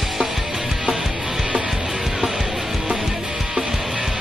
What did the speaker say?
(no speech)